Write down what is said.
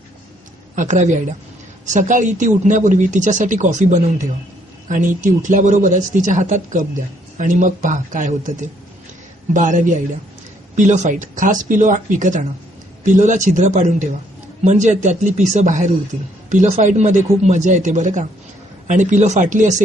11वी idea, सकाळी ती उठण्यापूर्वी तिच्यासाठी कॉफी बनवून ठेवा आणि ती उठल्याबरोबरच तिच्या हातात कप द्या आणि मग पहा काय होतं ते. 12वी आयडिया, पिलो फाईट. खास पिलो विकत आणा. पिलोला छिद्र पाडून ठेवा, म्हणजे त्यातली पिसं बाहेर उडतील. पिलो फाईटमध्ये खूप मजा येते बरं का. आणि पिलो फाटली असेल.